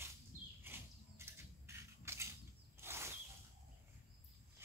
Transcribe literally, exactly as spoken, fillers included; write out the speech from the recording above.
(no speech)